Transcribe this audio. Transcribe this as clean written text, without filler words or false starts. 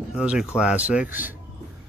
Those are classics.